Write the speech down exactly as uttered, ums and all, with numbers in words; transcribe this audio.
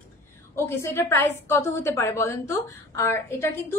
ওকে, so এটার price কত হতে পারে বলেন তো? আর এটা কিন্তু।